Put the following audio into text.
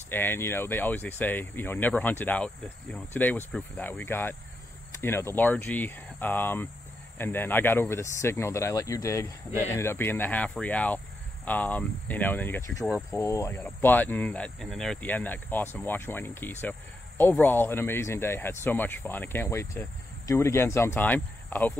And, you know, they say, you know, never hunt it out. You know, today was proof of that. We got, you know, the largie, and then I got over the signal that I let you dig that ended up being the half real. You know, and then you got your drawer pull. I got a button that, and then there at the end, that awesome watch winding key. So overall, an amazing day. Had so much fun. I can't wait to do it again sometime. Hopefully.